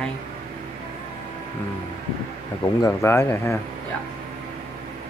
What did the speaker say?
Ừ. Cũng gần tới rồi ha. Dạ.